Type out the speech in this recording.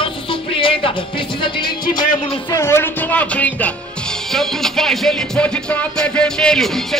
Não se surpreenda, precisa de lente mesmo, no seu olho tem uma venda. Tanto faz, ele pode estar até vermelho. Se